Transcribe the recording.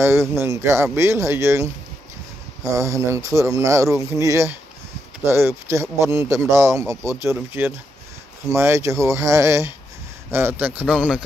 នឹងកាប៊ីលហើយយើងនឹងធ្វើដំណើររួមគ្នាទៅផ្ទះបុណ្យតែម្ដងបងប្អូនជនរួមជាតិខ្មែរជាហូហែទាំងក្នុងនិង។